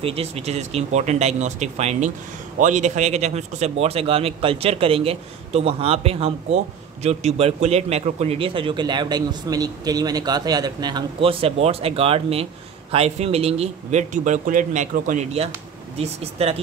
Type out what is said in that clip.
Which is इसकी important diagnostic finding. और ये देखा गया कि जब हम इसको सेबोर्स एगार में कल्चर करेंगे तो वहाँ पे हमको जो ट्यूबरकुलेट मैक्रोकोनिडिया था, जो कि लैब डायग्नोसिस में के लिए मैंने कहा था याद रखना है, हमको सेबोर्स एगार में हाइफी मिलेंगी विद ट्यूबरकुलेट मैक्रोकोनिडिया, जिस इस तरह की।